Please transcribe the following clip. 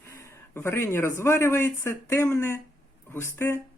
Варення розварюється, темне, густе.